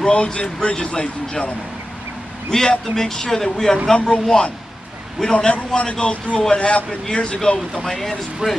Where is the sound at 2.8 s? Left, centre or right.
Centre.